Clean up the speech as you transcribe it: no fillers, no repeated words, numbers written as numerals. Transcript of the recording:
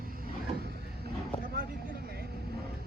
แล้วพระอาทิตย์ขึ้นทางไหน?